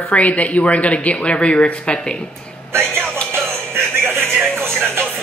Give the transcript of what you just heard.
Afraid that you weren't gonna get whatever you were expecting.